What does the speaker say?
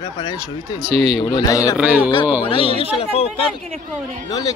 Para ellos, ¿viste? Sí, boludo, la re dudó, boludo. Nadie de ellos la fue a buscar. Que les cobre. No le